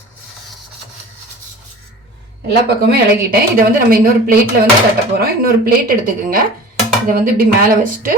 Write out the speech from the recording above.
எல்லா பக்கமும் இலகிட்டேன். இதை வந்து நம்ம இன்னொரு பிளேட்டில் வந்து தட்ட போகிறோம். இன்னொரு பிளேட் எடுத்துக்கோங்க. இதை வந்து இப்படி மேலே வச்சுட்டு